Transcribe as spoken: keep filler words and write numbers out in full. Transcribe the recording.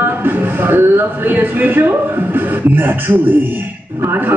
Lovely as usual. Naturally. I can't.